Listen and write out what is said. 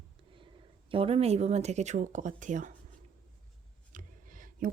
여름에 입으면 되게 좋을 것 같아요.